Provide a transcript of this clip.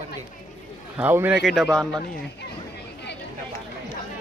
हा, मी नाही काही डबा आणला नाही.